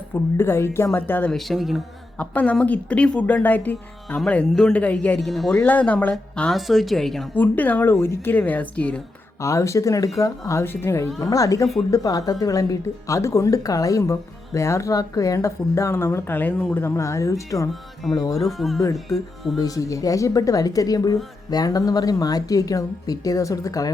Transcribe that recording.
Food കഴിക്കാൻ പറ്റാതെ വിഷമിക്കണം. അപ്പം നമുക്ക് ഇത്രയും ഫുഡ് ഉണ്ടായിട്ട് നമ്മൾ എന്തുകൊണ്ട് കഴിക്കാതിരിക്കണം? ഉള്ളത് നമ്മൾ ആസ്വദിച്ച് കഴിക്കണം. ഫുഡ് നമ്മൾ ഒരിക്കലും വേസ്റ്റ് ചെയ്യരുത്. ആവശ്യത്തിന് എടുക്കുക, ആവശ്യത്തിന് കഴിക്കുക. നമ്മളധികം ഫുഡ് പാത്രത്തിൽ വിളമ്പിയിട്ട് അത് കൊണ്ട് കളയുമ്പം വേറൊരാൾക്ക് വേണ്ട ഫുഡാണ് നമ്മൾ കളയുന്നതും കൂടി നമ്മൾ ആലോചിച്ചിട്ട് വേണം നമ്മൾ ഓരോ ഫുഡും എടുത്ത് ഉപേക്ഷിക്കാൻ. ദേഷ്യപ്പെട്ട് വലിച്ചെറിയുമ്പോഴും വേണ്ടെന്ന് പറഞ്ഞ് മാറ്റി വയ്ക്കണതും പിറ്റേ ദിവസം എടുത്ത് കളയണം.